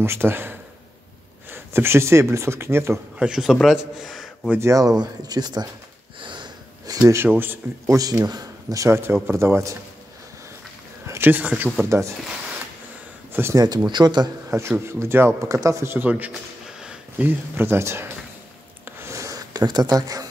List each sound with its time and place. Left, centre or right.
0.0 s speech: right
3.2 s a man's voice: centre
4.6 s speech: right
6.2 s wheeze: right
6.9 s a sound: right
7.8 s speech: right
11.1 s speech: right
11.9 s speech: right
13.3 s speech: right
13.8 s speech: right
14.5 s speech: right
17.2 s speech: right
18.9 s a sound: right
19.1 s a sound: right